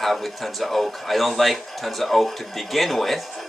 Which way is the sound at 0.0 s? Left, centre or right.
Centre.